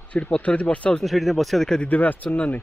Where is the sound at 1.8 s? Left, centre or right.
Left.